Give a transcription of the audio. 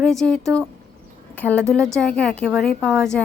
যেহেতু খেলাধুলার জায়গা একেবারেই পাওয়া যায়।